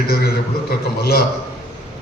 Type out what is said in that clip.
కేటీఆర్ గారు చెప్పడం, తర్వాత మళ్ళా.